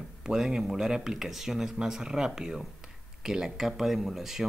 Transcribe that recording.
Pueden emular aplicaciones más rápido que la capa de emulación.